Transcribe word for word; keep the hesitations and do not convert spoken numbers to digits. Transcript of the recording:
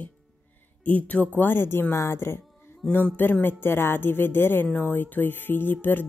Il tuo cuore di madre non permetterà di vedere noi tuoi figli perduti.